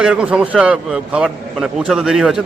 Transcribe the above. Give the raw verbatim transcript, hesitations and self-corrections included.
এরকম সমস্যা, আহ, খাবার মানে পৌঁছাতে দেরি হয়েছে।